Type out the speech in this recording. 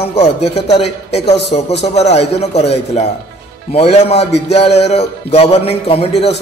ଅଧ୍ୟକ୍ଷତାରେ ଏକ ଶୋକସଭାର ଆୟୋଜନ କରାଯାଇଥିଲା। ମହିଳା ମହାବିଦ୍ୟାଳୟର ଗଭର୍ଣ୍ଣିଂ କମିଟିର।